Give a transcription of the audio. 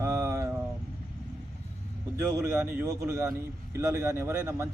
ఉద్యోగులు కానీ, యువకులు కానీ, పిల్లలు కానీ ఎవరైనా మంచి.